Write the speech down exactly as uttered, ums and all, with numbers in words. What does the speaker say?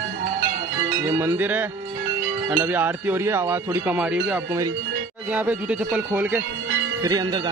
ये मंदिर है एंड अभी आरती हो रही है, आवाज़ थोड़ी कम आ रही होगी आपको मेरी। यहाँ पे जूते चप्पल खोल के फिर ही अंदर जाना।